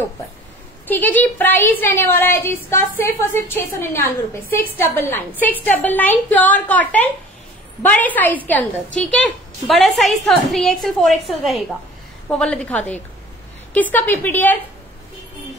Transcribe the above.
ऊपर, ठीक है जी। प्राइस रहने वाला है जी इसका सिर्फ और सिर्फ 699 रुपए, 699, 699, प्योर कॉटन, बड़े साइज के अंदर, ठीक है। बड़े size 3XL 4XL रहेगा। वो वाला दिखा दे एक, किसका पीपीडीआर?